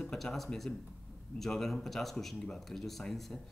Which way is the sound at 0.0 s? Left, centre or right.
Centre.